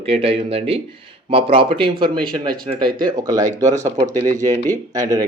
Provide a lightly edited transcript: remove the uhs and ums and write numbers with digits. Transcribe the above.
Locate అయి ఉందండి. మా ప్రాపర్టీ ఇన్ఫర్మేషన్ నచ్చినట్టయితే ఒక లైక్ ద్వారా సపోర్ట్ తెలియజేయండి. అండ్.